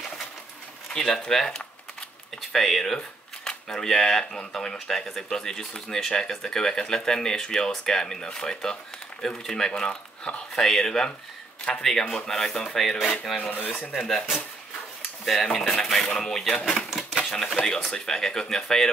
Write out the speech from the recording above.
Illetve egy fehér öv, mert ugye mondtam, hogy most elkezdek brazil jiu-jitsuzni, és elkezdek öveket letenni, és ugye ahhoz kell mindenfajta öv, úgyhogy megvan a fehér övem. Hát régen volt már rajtam fehér öv egyébként, megmondom őszintén, de mindennek megvan a módja, és ennek pedig az, hogy fel kell kötni a fehér.